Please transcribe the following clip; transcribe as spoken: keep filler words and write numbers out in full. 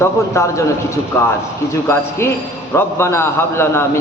তখন তার জন্য কিছু কাজ, কিছু কাজ কি? রব্বানা হাবলানা।